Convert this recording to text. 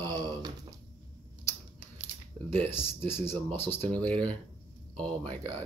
This is a muscle stimulator. Oh my God.